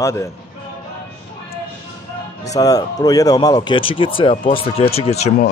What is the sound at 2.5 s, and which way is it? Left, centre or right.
Speech, centre.